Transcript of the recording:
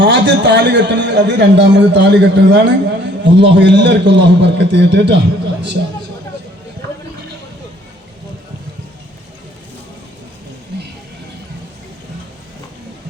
ആദ്യം താലി കെട്ടുന്നത്, അത് രണ്ടാമത് താലി കെട്ടുന്നതാണ്. അള്ളാഹു എല്ലാവർക്കും അള്ളാഹു ബർക്കത്ത് ചെയ്യട്ടെ കേട്ടോ.